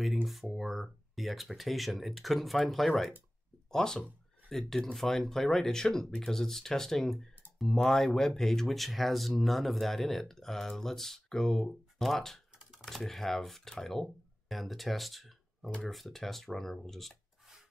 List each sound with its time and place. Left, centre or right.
0.0 s speech: centre